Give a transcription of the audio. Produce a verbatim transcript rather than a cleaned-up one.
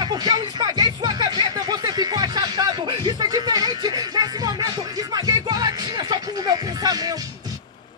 Porque eu esmaguei sua cabeça, você ficou achatado. Isso é diferente nesse momento. Esmaguei igual latinha só com o meu pensamento.